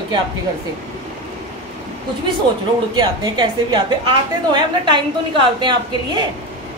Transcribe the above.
के आपके घर से। कुछ भी सोच लो, उड़ के आते हैं, कैसे भी आते हैं, आते तो हैं, अपना टाइम तो निकालते हैं आपके लिए।